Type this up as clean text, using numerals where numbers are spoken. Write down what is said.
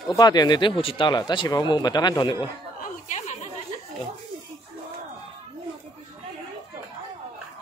Ua pab tias nws twb hu tsis tau lawm tab sis mas mus mam rov qab nrog nws ua.